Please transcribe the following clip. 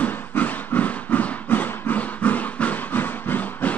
(no speech)